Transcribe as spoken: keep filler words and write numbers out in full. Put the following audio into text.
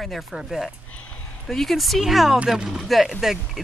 In there for a bit. But you can see how the, the, the,